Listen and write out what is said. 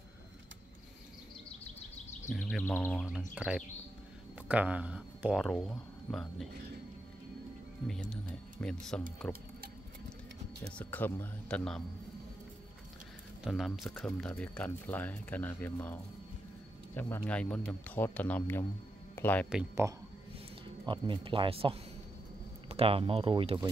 វាមកនឹងក្រែបផ្កាពណ៌របាទនេះមានណាមានសឹងគ្រប់ជាសខឹមតំណាំសខឹមថាវាកាន់ផ្លែកាលណាវាមកអញ្ចឹងបានថ្ងៃមុនខ្ញុំថតតំណាំខ្ញុំផ្លែពេញប៉ោះអត់មានផ្លែសោះផ្កាមករួយទៅវិញ។